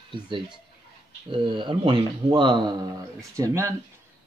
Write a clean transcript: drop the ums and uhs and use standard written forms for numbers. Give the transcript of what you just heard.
في الزيت. المهم هو استعمال.